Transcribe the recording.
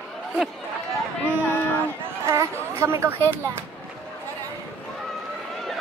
Déjame cogerla.